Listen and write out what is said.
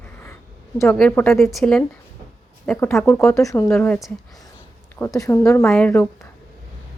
জগের ফোঁটা দিচ্ছিলেন। দেখো ঠাকুর কত সুন্দর হয়েছে, কত সুন্দর মায়ের রূপ।